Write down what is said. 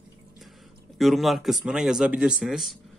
Yorumlar kısmına yazabilirsiniz.